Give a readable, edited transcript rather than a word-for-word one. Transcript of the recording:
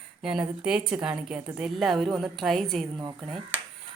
ഞാനത് തേച്ച് കാണിക്കാത്തത്. എല്ലാവരും ഒന്ന് ട്രൈ ചെയ്ത് നോക്കണേ.